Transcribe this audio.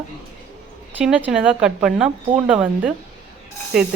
சின்ன சின்னதாக கட் பண்ணால் பூண்டை வந்து சேர்த்து.